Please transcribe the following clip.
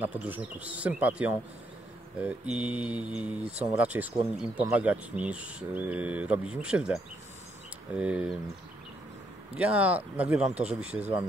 Na podróżników z sympatią i są raczej skłonni im pomagać niż robić im krzywdę. Ja nagrywam to, żeby się z wami